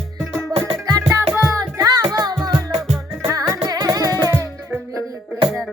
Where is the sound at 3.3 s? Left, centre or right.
Right.